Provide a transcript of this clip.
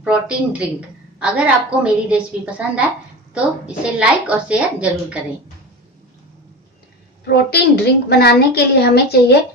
Protein drink. अगर आपको मेरी रेसिपी पसंद आए तो इसे लाइक और शेयर जरूर करें। प्रोटीन ड्रिंक बनाने के लिए हमें चाहिए।